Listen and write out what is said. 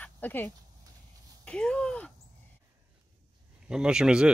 Okay. Cool. What mushroom is this?